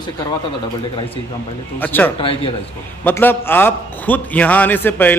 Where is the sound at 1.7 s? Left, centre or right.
Centre.